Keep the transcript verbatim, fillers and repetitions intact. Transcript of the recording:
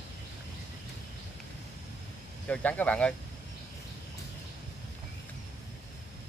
Trơn trắng các bạn ơi.